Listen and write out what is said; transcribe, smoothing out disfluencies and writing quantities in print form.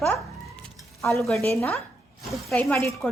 ಆಲೂಗಡ್ಡೆನ fry ಮಾಡಿ.